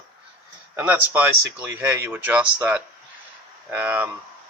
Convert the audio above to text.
And that's basically how you adjust that.